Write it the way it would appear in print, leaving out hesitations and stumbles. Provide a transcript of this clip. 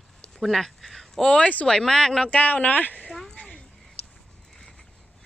คุณนะโอ้ยสวยมากเนาะก้าวเนาะ